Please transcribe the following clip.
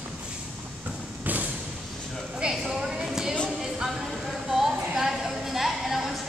Okay, so what we're gonna do is I'm gonna throw the ball to you guys over the net, and I want you